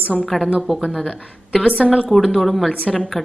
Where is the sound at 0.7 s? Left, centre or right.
Centre.